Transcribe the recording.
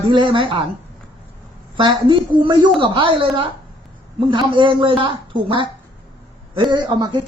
นี้เละไหมอ่าน แฟะนี่กูไม่ยุ่งกับไพ่เลยนะ มึงทำเองเลยนะ ถูกไหม เอ้ยเอามาใก